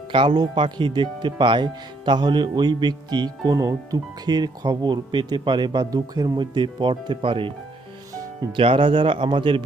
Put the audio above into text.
কালো পাখি দেখতে পায়, তাহলে ওই ব্যক্তি কোনো দুঃখের খবর পেতে পারে বা দুঃখের মধ্যে পড়তে পারে। যারা যারা আমাদের।